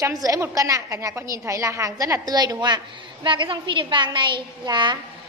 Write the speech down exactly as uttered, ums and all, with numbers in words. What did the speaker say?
Trăm rưỡi một cân ạ. Cả nhà có nhìn thấy là hàng rất là tươi đúng không ạ? Và cái dòng phi điệp vàng này là.